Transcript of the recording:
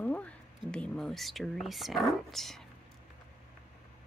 The most recent.